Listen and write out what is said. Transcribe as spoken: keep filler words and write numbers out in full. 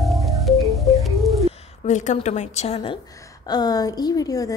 Welcome to my channel. ಈ ವಿಡಿಯೋದಲ್ಲಿ.